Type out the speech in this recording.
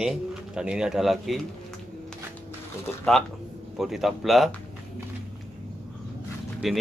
Dan ini ada lagi untuk tak bodi tabla. Ini.